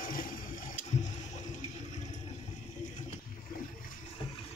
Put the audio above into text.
(no speech)